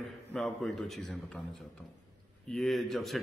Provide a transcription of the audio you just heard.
मैं आपको एक दो चीज़ें बताना चाहता हूँ। ये जब से